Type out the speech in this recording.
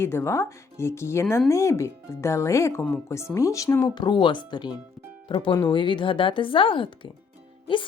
Дива, які є на небі в далекому космічному просторі. Пропоную відгадати загадки. І